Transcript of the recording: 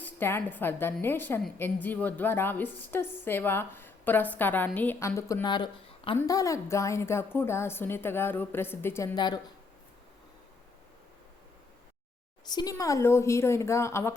Stand for the nation NGO ద్వారా విశిష్ట సేవా పురస్కారాన్ని అందుకున్నారు. అందాల గాయనిగా కూడా సునీత గారు ప్రసిద్ధి చెందారు. సినిమాల్లో హీరోయిన్గా.